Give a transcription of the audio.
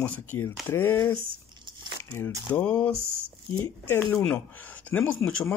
Aquí el 3, el 2 y el 1. Tenemos mucho más.